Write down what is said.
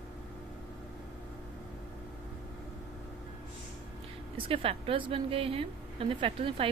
इसके फैक्टर्स बन गए हैं। हमने फैक्टर्स में 5।